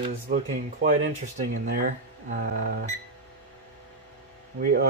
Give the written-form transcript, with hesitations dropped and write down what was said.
Is looking quite interesting in there. We